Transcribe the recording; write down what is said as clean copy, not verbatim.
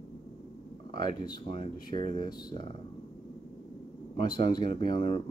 I just wanted to share this. My son's going to be on the